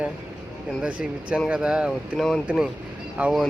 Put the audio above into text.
కింద చూపించాను కదా ఒత్తిన వంతిని, ఆ.